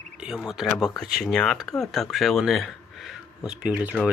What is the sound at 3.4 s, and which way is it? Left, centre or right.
Speech, centre.